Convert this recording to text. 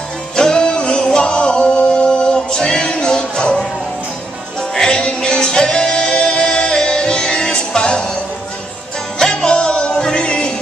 Who walks in the dark and his head is bowed. Memory.